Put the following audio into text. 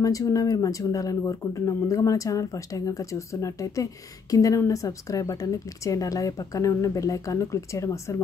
మంచిగా ఉన్నా, మీరు మంచిగా ఉండాలని కోరుకుంటున్నాం. ముందుగా మన channel first time కనుక చూస్తున్నట్టయితే కిందనే ఉన్న సబ్స్క్రైబ్ బటన్ని క్లిక్ చేయండి. అలాగే పక్కనే ఉన్న బెల్ ఐకాన్ను క్లిక్ చేయడం అస్సలు.